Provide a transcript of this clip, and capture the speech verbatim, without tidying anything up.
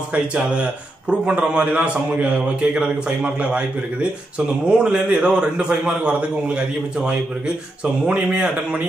H அதை prove பண்ற மாதிரி தான் சம் கேட்கறதுக்கு ஃபைவ் மார்க்ல வாய்ப்பு இருக்குது. ஸோ இந்த மூணுலேருந்து ஏதோ ஒரு ரெண்டு ஃபைவ் மார்க் வரதுக்கு உங்களுக்கு அதிகபட்சம் வாய்ப்பு இருக்கு. ஸோ மூணையுமே அட்டன் பண்ணி.